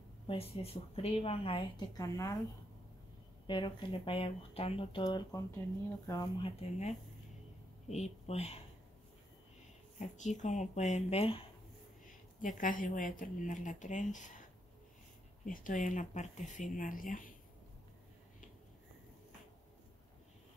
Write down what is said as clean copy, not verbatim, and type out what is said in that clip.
Pues se suscriban a este canal. Espero que les vaya gustando todo el contenido que vamos a tener. Y pues aquí, como pueden ver, ya casi voy a terminar la trenza. Y estoy en la parte final ya.